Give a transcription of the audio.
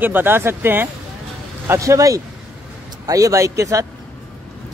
बता सकते हैं। अक्षय भाई आइए बाइक के साथ।